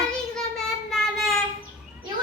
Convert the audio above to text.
Ma'am நானு.